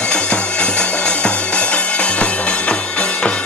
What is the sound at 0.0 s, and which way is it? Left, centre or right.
Music, centre.